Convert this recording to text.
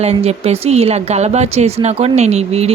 అని చెప్పేసి ఇలా గలబా చేసినా కూడా నేను ఈ వీడియో.